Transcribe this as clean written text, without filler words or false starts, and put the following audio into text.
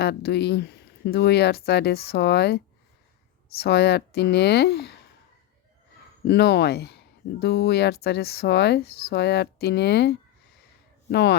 আর 2, 2 আর 4-এ 6, 6 আর 3-এ 9, 2 আর 4-এ 6, 6 আর 3-এ 9।